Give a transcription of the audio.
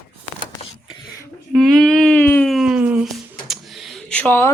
Şu an.